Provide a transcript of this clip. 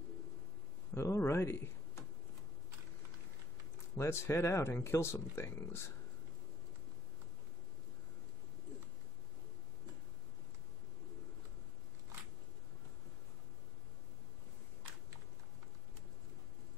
Alrighty. Let's head out and kill some things.